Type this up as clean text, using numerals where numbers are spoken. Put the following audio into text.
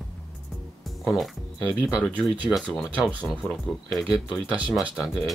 この、ビーパル11月号のチャオスの付録、ゲットいたしましたんで、